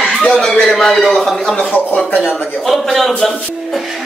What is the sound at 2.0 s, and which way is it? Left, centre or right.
Speech, left.